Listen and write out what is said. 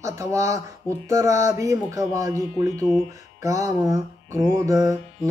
ಅಥವಾ ಉತ್ತರಾಭಿಮುಖವಾಗಿ ಕುಳಿತು ಕಾಮ, ಕ್ರೋಧ,